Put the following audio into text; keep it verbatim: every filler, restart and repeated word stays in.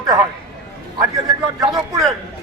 হয়। আজকে দেখলাম যাদবপুরে।